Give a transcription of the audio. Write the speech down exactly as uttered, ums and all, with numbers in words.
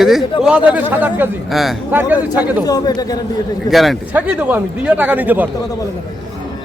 KG? ও যাবে সাত আট কেজি। হ্যাঁ। চার কেজি ছাকে দেবো। গ্যারান্টি। ছাকি দেবো আমি, দিয়ে টাকা নিতে পারবো।